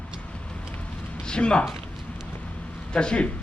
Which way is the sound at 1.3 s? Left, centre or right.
Left.